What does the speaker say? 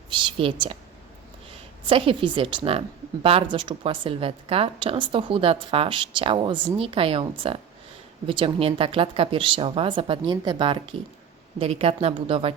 W świecie. Cechy fizyczne: bardzo szczupła sylwetka, często chuda twarz, ciało znikające, wyciągnięta klatka piersiowa, zapadnięte barki, delikatna budowa.